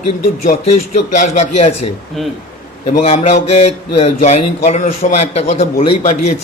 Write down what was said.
কিন্তু যথেষ্ট ক্লাস বাকি আছে। এবং আমরা ওকে জয়েনিং করানোর সময় একটা কথা বলেই পাঠিয়েছি।